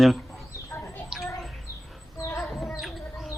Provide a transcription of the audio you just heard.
Yang.